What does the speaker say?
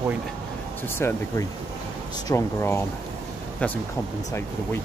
Point, to a certain degree, stronger arm doesn't compensate for the weak.